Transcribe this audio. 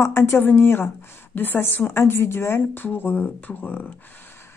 Intervenir de façon individuelle pour